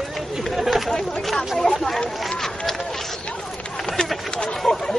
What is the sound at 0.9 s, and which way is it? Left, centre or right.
Speech, centre.